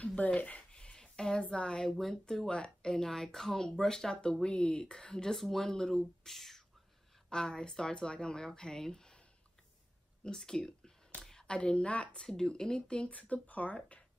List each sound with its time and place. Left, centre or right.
0.0 s a sound: left
1.5 s speech: centre
5.3 s speech: centre
10.2 s a woman's voice: centre
12.3 s speech: centre
13.1 s a woman's voice: left